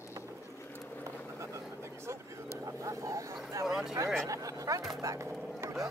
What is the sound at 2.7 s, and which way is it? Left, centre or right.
Vehicle, right.